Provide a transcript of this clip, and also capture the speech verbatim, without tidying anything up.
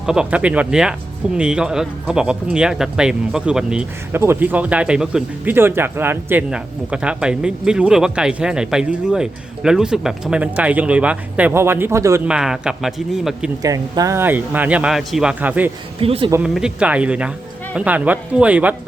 เขาบอกถ้าเป็นวันเนี้ยพรุ่งนี้เขาเขาบอกว่าพรุ่งนี้จะเต็มก็คือวันนี้ แล้วปรากฏพี่เขาได้ไปเมื่อคืนพี่เดินจากร้านเจนอะหมูกระทะไปไม่ไม่รู้เลยว่าไกลแค่ไหนไปเรื่อยๆ แล้วรู้สึกแบบทำไมมันไกลจังเลยวะแต่พอวันนี้พอเดินมากลับมาที่นี่มากินแกงใต้มาเนี่ยมาชีวาคาเฟ่พี่รู้สึกว่ามันไม่ได้ไกลเลยนะ มันผ่านวัดกล้วยวัด